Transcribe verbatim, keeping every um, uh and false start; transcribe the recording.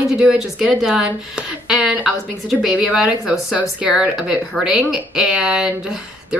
To do it, just get it done. And I was being such a baby about it because I was so scared of it hurting, and the